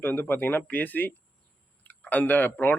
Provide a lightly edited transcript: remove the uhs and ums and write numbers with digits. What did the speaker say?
வந்து பார்த்தீங்கன்னா பேசி அந்த ப்ராடக்ட்.